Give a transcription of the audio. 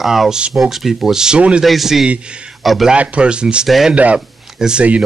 Our spokespeople, as soon as they see a black person stand up and say,